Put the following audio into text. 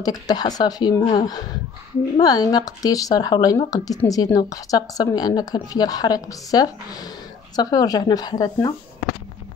ديك الطيحه صافي ما قديتش صراحة، والله ما قديت نزيد نوقف حتى قسم، لأن كان فيا الحريق بزاف. صافي ورجعنا في حالتنا.